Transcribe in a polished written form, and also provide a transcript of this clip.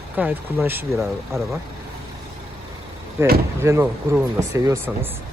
Gayet kullanışlı bir araba. Ve Renault grubunu da seviyorsanız.